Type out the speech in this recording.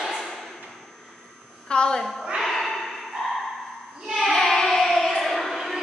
Colin. Yay!